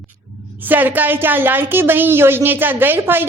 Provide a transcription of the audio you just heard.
सरकारच्या लाडकी बहीण योजनेचा गैरफायदा.